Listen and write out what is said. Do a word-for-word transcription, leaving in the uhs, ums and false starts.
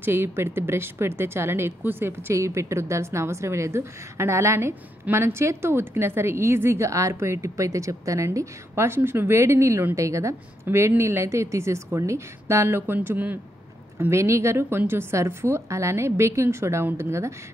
చేయి పెడితే, బ్రష్ పెడితే చాలండి, ఎక్కువసేపు చేయి పెట్టి రుద్దాల్సిన అవసరం లేదు. అండ్ అలానే మనం చేత్తో ఉతికినా సరే ఈజీగా ఆరిపోయే టిప్ అయితే చెప్తానండి. వాషింగ్ మిషన్ వేడి నీళ్ళు ఉంటాయి కదా, వేడి నీళ్ళు అయితే తీసేసుకోండి. దానిలో కొంచెము వెనిగరు, కొంచెం సర్ఫు, అలానే బేకింగ్ సోడా ఉంటుంది కదా.